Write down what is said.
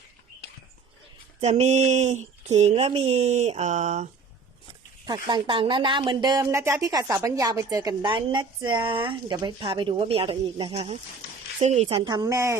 จะมีขิงและมี ผักต่างๆนานาเหมือนเดิมนะจ๊ะที่ขาดสาวปัญญาไปเจอกันได้นะจ๊ะเดี๋ยวไปพาไปดูว่ามีอะไรอีกนะคะ ซึ่งอีฉันทำแม่